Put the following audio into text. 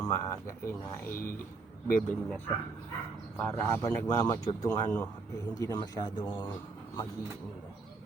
Maaga eh na i-bebend na siya para habang nagmamature tong ano eh hindi na masyadong mag-iingay.